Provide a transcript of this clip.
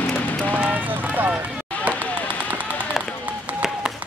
Zarzucałem.